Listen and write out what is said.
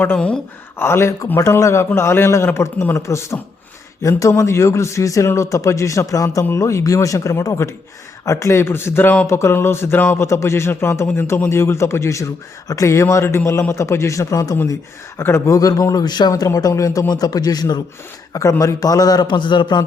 మఠం మఠంలా కాకుండా ఆలయంలా కనపడుతుంది మనకు ప్రస్తుతం. ఎంతోమంది యోగులు శ్రీశైలంలో తపస్సు చేసిన ప్రాంతంలో ఈ భీమశంకర మఠం ఒకటి. అట్లే ఇప్పుడు సిద్ధరామప్ప కొలంలో సిద్ధరామప్ప తప చేసిన ప్రాంతం ఉంది, ఎంతోమంది యోగులు తప చేసారు. అట్లే ఏమారెడ్డి మల్లమ్మ తప చేసిన ప్రాంతం ఉంది. అక్కడ గోగర్భంలో విశ్వామిత్ర మఠంలో ఎంతోమంది తప చేసినారు. అక్కడ మరి పాలధార పంచదార ప్రాంతం.